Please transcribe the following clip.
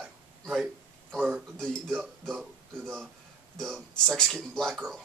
Right? Or the sex kitten black girl.